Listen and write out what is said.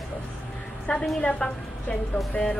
Sabi nila pang kitchen to, pero